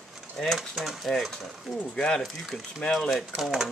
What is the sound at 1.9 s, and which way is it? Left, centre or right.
Speech, centre.